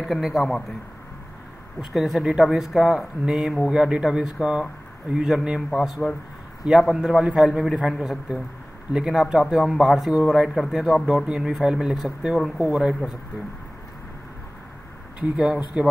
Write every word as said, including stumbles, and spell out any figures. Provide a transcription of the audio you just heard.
करने काम आते हैं। उसके जैसे डेटाबेस का नेम हो गया, डेटाबेस का user name, password, ये आप अंदर वाली फाइल में भी डिफाइन कर सकते हो। लेकिन आप चाहते हो हम बाहर से ओवरराइट करते हैं तो आप dot E N V file में लिख सकते हो और उनको ओवरराइट कर सकते हो, ठीक है। उसके बाद।